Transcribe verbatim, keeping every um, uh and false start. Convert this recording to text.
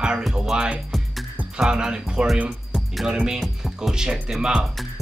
Irie Hawaii, Cloud nine Emporium, you know what I mean? Go check them out.